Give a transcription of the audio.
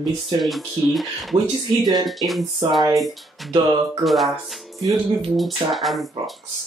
Mystery key, which is hidden inside the glass filled with water and rocks.